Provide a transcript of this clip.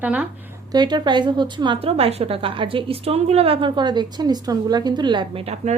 না। তো এটার প্রাইস হচ্ছে মাত্র 2200 টাকা। আর যে স্টোনগুলো ব্যবহার করা দেখছেন, স্টোনগুলো কিন্তু ল্যাবমেট। আপনারা